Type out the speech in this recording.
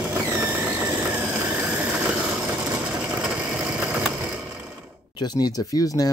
Just needs a fuse now.